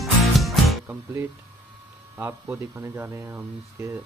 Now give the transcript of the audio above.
Complete आपको दिखाने जा रहे हैं हम इसके।